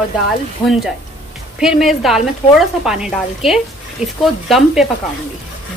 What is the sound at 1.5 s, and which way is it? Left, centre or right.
A woman's voice, centre.